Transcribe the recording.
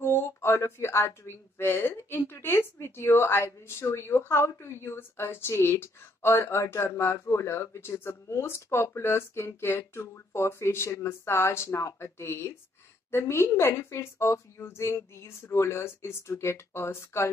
Hope all of you are doing well. In today's video, I will show you how to use a jade or a Dermaroller, which is the most popular skincare tool for facial massage nowadays. The main benefits of using these rollers is to get a